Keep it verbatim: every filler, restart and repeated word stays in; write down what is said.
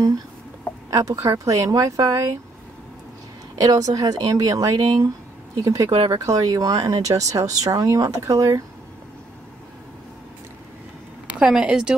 Apple CarPlay and Wi-Fi. It also has ambient lighting. You can pick whatever color you want and adjust how strong you want the color. Climate is dual.